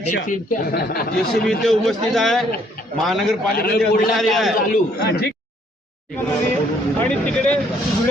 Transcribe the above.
JCB इथे उपस्थित आहे, महानगरपालिकेचे अधिकारी आहे. आणि तिकडे.